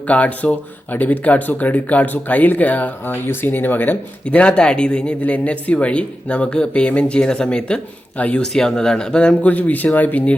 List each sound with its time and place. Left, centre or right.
0.1 s speech: left
4.3 s speech: left
9.4 s speech: left